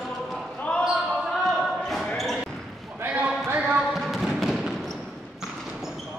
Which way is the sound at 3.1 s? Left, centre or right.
Centre.